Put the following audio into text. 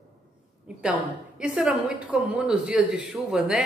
Então, isso era muito comum nos dias de chuva, né?